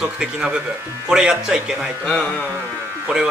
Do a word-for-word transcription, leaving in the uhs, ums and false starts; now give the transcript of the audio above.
的な部分、これやっちゃいけないとか、うんうんうん、これは。